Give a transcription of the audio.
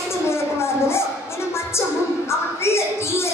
மிரட்டுவார்களோ எனும் அச்சமும் அவன் உள்ளத்தில்.